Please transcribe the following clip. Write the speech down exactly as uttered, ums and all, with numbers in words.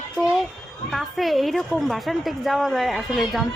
তো কাছে এইরকম ভাসানটেক যাওয়া যায় আসলে জানতে।